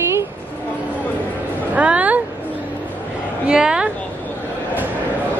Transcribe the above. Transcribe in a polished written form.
Huh? Yeah?